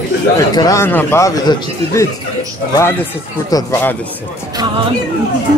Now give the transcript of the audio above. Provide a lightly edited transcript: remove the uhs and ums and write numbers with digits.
Ekran nabavi da će ti biti 20 puta 20.